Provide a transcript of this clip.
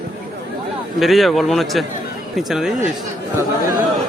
বেরিয়ে যাবে বল মনে হচ্ছে, নিচ্ছে না, দেখিস।